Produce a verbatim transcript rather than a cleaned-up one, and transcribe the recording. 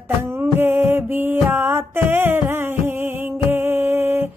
पतंगे भी आते रहेंगे।